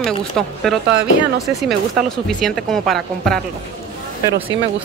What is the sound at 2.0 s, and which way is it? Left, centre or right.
A woman's voice, centre.